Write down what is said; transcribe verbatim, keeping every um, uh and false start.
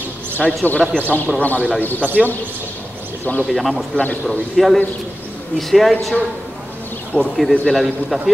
Se ha hecho gracias a un programa de la Diputación, que son lo que llamamos planes provinciales, y se ha hecho porque desde la Diputación